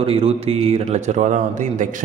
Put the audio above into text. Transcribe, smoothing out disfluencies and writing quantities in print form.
ஒரு 22 லட்ச ரூபா தான் வந்து இந்த.